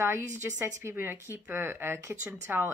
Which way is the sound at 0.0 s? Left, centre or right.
Right.